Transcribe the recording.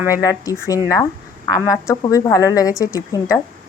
ঝামেলার টিফিন না। আমার তো খুবই ভালো লেগেছে টিফিনটা।